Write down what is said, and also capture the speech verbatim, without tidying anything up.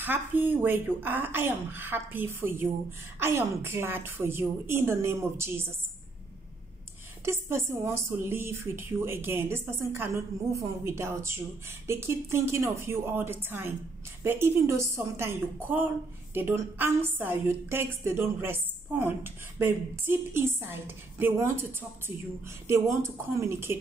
Happy where you are. I am happy for you. I am glad for you in the name of Jesus. This person wants to live with you again. This person cannot move on without you. They keep thinking of you all the time. But even though sometimes you call, they don't answer, you text, they don't respond. But deep inside, they want to talk to you. They want to communicate.